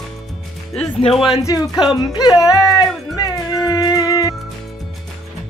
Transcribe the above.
There's no one to come play with me.